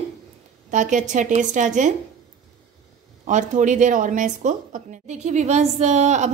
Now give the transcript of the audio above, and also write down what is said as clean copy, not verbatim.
ताकि अच्छा टेस्ट आ जाए। और थोड़ी देर और मैं इसको पकने। देखिए व्यूअर्स, अब।